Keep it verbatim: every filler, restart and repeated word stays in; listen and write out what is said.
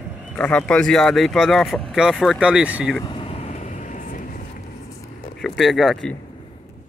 Com a rapaziada aí pra dar uma, aquela fortalecida. Deixa eu pegar aqui.